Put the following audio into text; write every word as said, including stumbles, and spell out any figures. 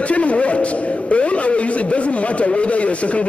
Tell you what, all our youth, it doesn't matter whether you're secondary.